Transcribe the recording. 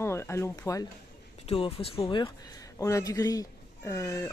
À long poil, plutôt fausse fourrure. On a du gris.